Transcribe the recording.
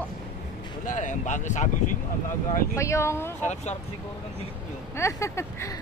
Wala eh, ang bagay sabi ko sa inyo, ang aga nyo. Kayong Sarap-sarap siguro ng hilik nyo.